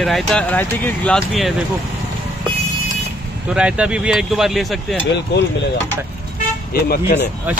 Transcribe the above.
रायते के गिलास भी है देखो, तो रायता भी भैया एक दो बार ले सकते हैं। बिल्कुल मिलेगा। ये मक्खन है।